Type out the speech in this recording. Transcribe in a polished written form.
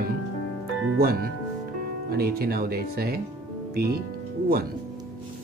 M1 आणि इथे नाव द्यायचं आहे P1.